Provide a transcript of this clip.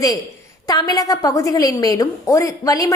தமிழக பகுதிகளின் மேலும் ஒரு வளிமண்டல.